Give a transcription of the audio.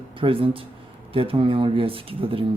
President, 대통령을 위해서 기도드립니다.